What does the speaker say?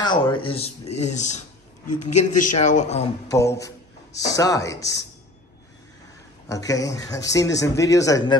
Shower is you can get into the shower on both sides. Okay, I've seen this in videos. I've never